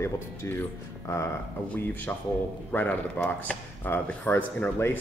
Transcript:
Able to do a weave shuffle right out of the box. The cards interlace.